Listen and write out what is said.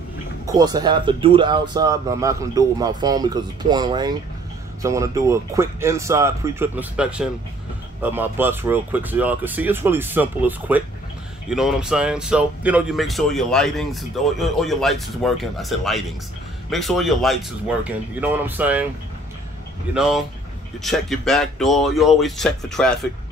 Of course, I have to do the outside, but I'm not going to do it with my phone because it's pouring rain. So I'm going to do a quick inside pre-trip inspection of my bus real quick so y'all can see. It's really simple, it's quick. You know what I'm saying? So, you know, you make sure your lightings, all your lights is working. I said lightings. Make sure your lights is working. You know what I'm saying? You know, you check your back door. You always check for traffic.